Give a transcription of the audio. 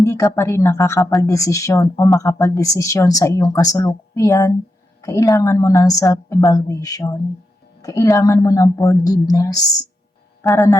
Hindi ka pa rin nakakapagdesisyon o makapagdesisyon sa iyong kasalukuyan, kailangan mo ng self-evaluation. Kailangan mo ng forgiveness para na